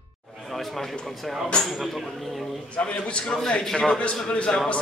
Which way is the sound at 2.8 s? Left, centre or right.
Left.